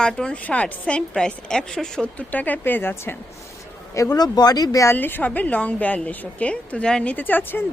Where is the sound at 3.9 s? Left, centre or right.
Left.